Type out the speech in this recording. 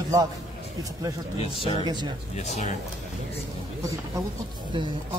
Good luck. It's a pleasure to play against you. Yes, sir. Okay, I will put the